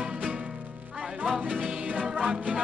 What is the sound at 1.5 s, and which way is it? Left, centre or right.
Music, right.